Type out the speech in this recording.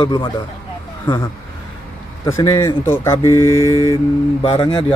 Belum ada. Terus ini untuk kabin barangnya di